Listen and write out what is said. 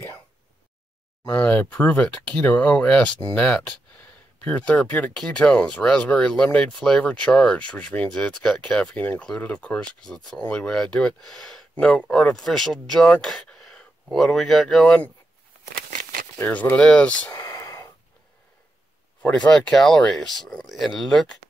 My Pruvit Keto OS Nat. Pure therapeutic ketones, raspberry lemonade flavor charged, which means it's got caffeine included, of course, because it's the only way I do it. No artificial junk. What do we got going? Here's what it is. 45 calories. And look